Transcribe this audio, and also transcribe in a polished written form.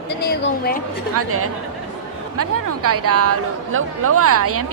တနေ့ကုန်ပဲ။ ဟုတ်တယ်မထက်တော့ကြိုက်တာလို့လောက်လောက်ရတာအရင်။